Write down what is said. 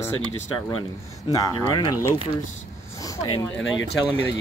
A sudden you just start running. Nah. You're running in loafers, and then you're telling me that you.